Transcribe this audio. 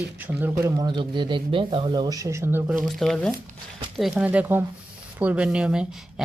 সুন্দর করে মনোযোগ দিয়ে দেখবে, তাহলে অবশ্যই সুন্দর করে বুঝতে পারবে। তো এখানে দেখো, পূর্বের নিয়মে।